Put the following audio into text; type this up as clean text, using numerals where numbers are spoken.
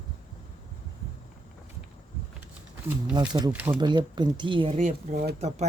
เราสรุปผลไปเรียบเป็นที่เรียบร้อยต่อไป